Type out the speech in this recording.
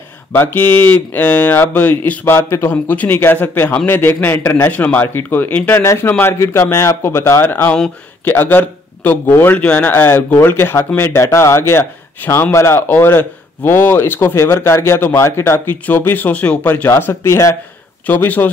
बाकी अब इस बात पे तो हम कुछ नहीं कह सकते, हमने देखना है इंटरनेशनल मार्केट को। इंटरनेशनल मार्केट का मैं आपको बता रहा हूँ कि अगर तो गोल्ड जो है ना, गोल्ड के हक में डाटा आ गया शाम वाला और वो इसको फेवर कर गया तो मार्केट आपकी 2400 से ऊपर जा सकती है। 2400।